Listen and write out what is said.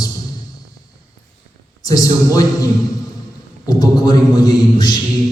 Це сьогодні у покорі моєї душі.